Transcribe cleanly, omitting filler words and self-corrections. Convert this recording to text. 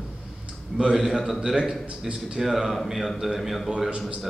Möjlighet att direkt diskutera med medborgare som är